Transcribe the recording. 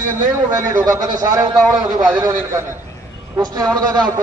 लेंगे वो वैलिड होगा। कदे सारे उतावले होके भाज लो इनका नहीं कुश्ती होने तो।